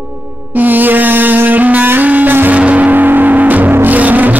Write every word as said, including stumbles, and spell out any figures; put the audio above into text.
You're my love, you're